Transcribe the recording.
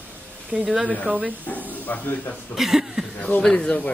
Can you do that with COVID? I feel like that's the COVID is over.